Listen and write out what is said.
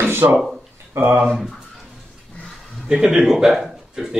So, It can be moved back 15.